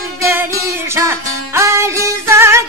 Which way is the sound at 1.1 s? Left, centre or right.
Centre.